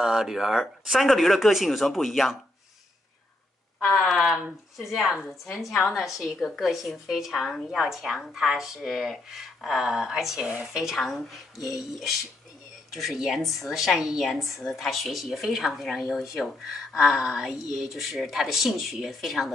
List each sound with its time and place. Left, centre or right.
0.0 s a woman's voice: centre
3.9 s a woman's voice: centre
10.4 s a woman's voice: right
10.7 s a woman's voice: centre
17.0 s a woman's voice: centre